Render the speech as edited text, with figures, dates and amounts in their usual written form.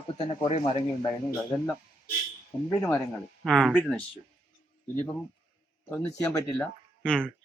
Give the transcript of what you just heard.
ഇപ്പൊ തന്നെ കുറെ മരങ്ങളുണ്ടായിരുന്നു. ഇതെല്ലാം കംപ്ലീറ്റ് മരങ്ങൾ കംപ്ലീറ്റ് നശിച്ചു. ഇനിയിപ്പം ഒന്നും ചെയ്യാൻ പറ്റില്ല.